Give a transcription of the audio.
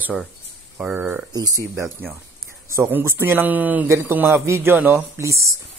Or AC belt nyo. So kung gusto niyo ng ganitong mga video, no, please.